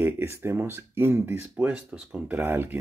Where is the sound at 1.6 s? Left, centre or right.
Right.